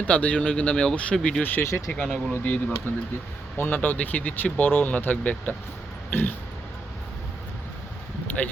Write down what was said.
তাদের জন্য কিন্তু আমি অবশ্যই ভিডিও শেষে ঠিকানাগুলো দিয়ে দিব আপনাদেরকে। ওড়নাটাও দেখিয়ে দিচ্ছি, বড় ওড়না থাকবে একটা। এই।